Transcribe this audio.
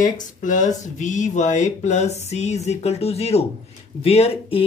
Ax plus By plus c is equal to 0, where a